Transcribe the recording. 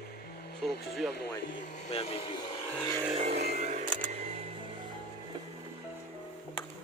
ꯁꯣꯔꯣꯛꯁꯤꯁꯨ ꯌꯥꯝ ꯅꯨꯡꯉꯥꯏꯔꯤꯌꯦ, ꯃꯌꯥꯝ ꯌꯦꯡꯕꯤꯌꯨ꯫